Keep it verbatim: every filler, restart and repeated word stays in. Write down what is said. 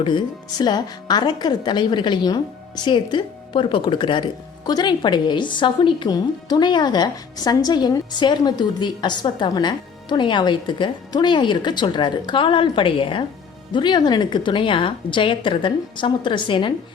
சில அரக்கர் தலைவர்களையும் சேர்த்து பொறுப்பை கொடுக்கிறாரு. குதிரைப்படையை சகுனிக்கும் துணையாக சஞ்சயன், சேர்மதூர்தி, அஸ்வத்தாமனை துணையா வைத்துக்க துணையா இருக்க சொல்றாரு. காலால் படைய துரியோதனனுக்கு துணையா ஜெயத்ரதன், சமுத்திரசேனன்.